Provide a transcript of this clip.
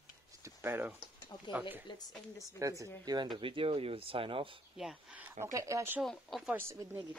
Stupido. Okay, let's end this video That's it. here. You end the video, you will sign off. Yeah. Okay, show, of course, with Negi.